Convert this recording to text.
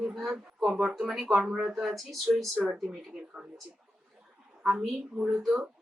বিভাগ বর্তমানে কর্মরত আছি শহীদ সোহরাওয়ার্দী মেডিকেল কলেজে। আমি মূলত